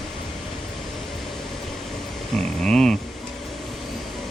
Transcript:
อืม